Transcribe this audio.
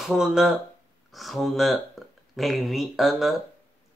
Sona, Sona, Levi Ana.